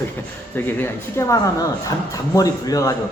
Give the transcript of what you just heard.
저기 그냥 쉽게 말하면 잔머리 굴려가지고.